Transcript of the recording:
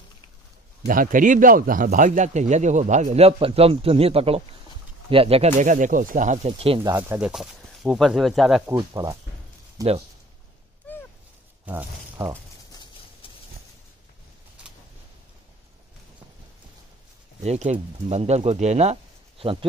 जहाँ करीब जाओ तहाँ भाग जाते हैं। यह देखो भाग लो, तुम ही पकड़ो। या देखा देखा देखो, उसका हाथ से छीन रहा था, देखो ऊपर से बेचारा कूद पड़ा। लो हाँ हाँ, एक एक बंदर को देना संतुष्ट।